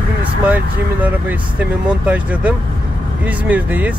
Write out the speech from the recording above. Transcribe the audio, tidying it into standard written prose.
Bugün İsmailciğimin arabayı sistemi montajladım. İzmir'deyiz.